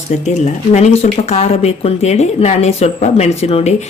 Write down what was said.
ಅವಶ್ಯಕತೆ ಇಲ್ಲ. ನನಗೆ ಸ್ವಲ್ಪ ಖಾರ ಬೇಕು ಅಂತೇಳಿ ನಾನೇ ಸ್ವಲ್ಪ ಮೆಣಸಿನ ಹುಡಿ.